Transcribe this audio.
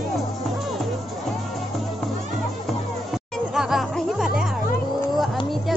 আহি পালে আৰু আমি এতিয়া।